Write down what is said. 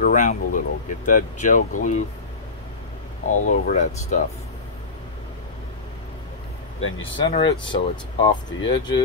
Around a little. Get that gel glue all over that stuff. Then you center it so it's off the edges.